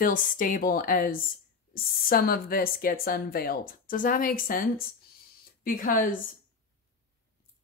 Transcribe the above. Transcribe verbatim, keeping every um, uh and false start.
feel stable as some of this gets unveiled. Does that make sense? Because